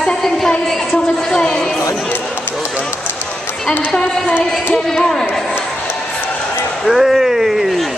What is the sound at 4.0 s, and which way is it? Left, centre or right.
Speech, left.